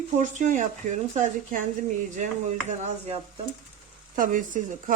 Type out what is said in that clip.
Porsiyon yapıyorum. Sadece kendim yiyeceğim. O yüzden az yaptım. Tabii siz